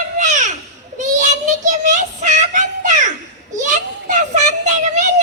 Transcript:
இது என்னைக்குமே சாபம்தான், எந்த சந்தேகமே.